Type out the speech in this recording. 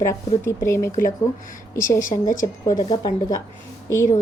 ప్రకృతి ప్రేమికులకు విశేషంగా చెప్పుకోదగ్గ పండుగ. ఈ.